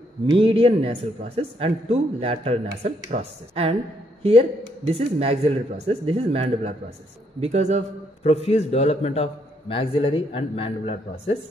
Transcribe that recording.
Median nasal process and two lateral nasal processes. And here this is maxillary process, this is mandibular process. Because of profuse development of maxillary and mandibular process,